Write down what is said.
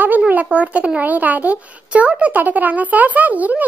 Cabin உள்ள போறதுக்கு நுழையிறாரு. Chhotu தடுக்கிறாங்க. Sir sir இருங்க.